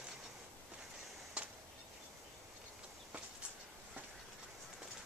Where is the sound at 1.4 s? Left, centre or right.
Right.